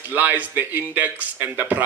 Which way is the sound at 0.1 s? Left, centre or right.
Right.